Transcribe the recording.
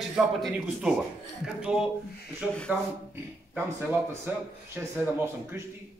Два пъти ни гостува. Защото там селата са 6, 7, 8 къщи.